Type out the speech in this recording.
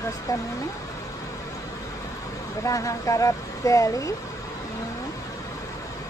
Oras kami na. Ganahan karapeli.